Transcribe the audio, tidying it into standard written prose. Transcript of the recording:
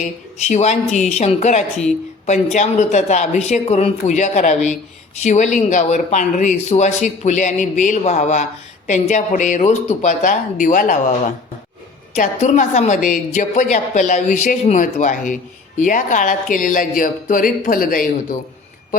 शिवांची, शंकराची पंचामृताचा अभिषेक करून पूजा करावी. शिवलिंगावर पांढरी सुवासिक फुले आणि बेल व्हावा. त्यांच्यापुढे रोज तुपाचा दिवा लावावा. चातुर्मासामध्ये जपजाप्याला विशेष महत्त्व आहे. या काळात केलेला जप त्वरित फलदायी होतो.